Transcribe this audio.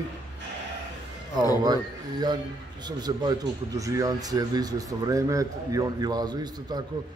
A ja sam se bavio tu kod Dužijance jedno izvesno vreme i on i Lazo isto tako.